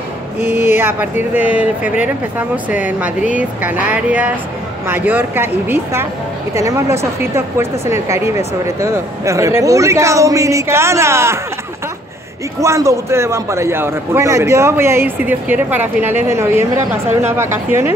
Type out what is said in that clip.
Y a partir de febrero empezamos en Madrid, Canarias, Mallorca, Ibiza, y tenemos los ojitos puestos en el Caribe, sobre todo. ¡En República Dominicana! ¿Y cuándo ustedes van para allá, República Dominicana? Bueno, yo voy a ir, si Dios quiere, para finales de noviembre a pasar unas vacaciones.